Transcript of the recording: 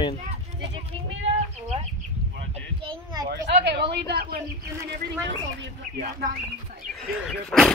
Did you king me though? Or what? What I did? Okay, we'll leave that one, and then everything else will leave. Yeah. Not inside. Here.